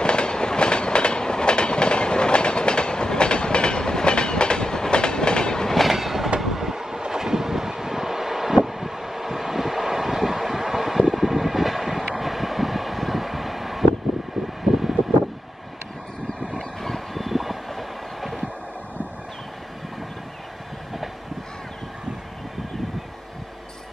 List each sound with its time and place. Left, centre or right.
0.0 s train: left
5.7 s train: centre
12.2 s vehicle: centre
16.8 s train: centre